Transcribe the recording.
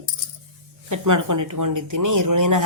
Cut ಮಾಡ್ಕೊಂಡು ಇಟ್ಕೊಂಡಿದ್ದೀನಿ. ಈರುಳ್ಳಿನ.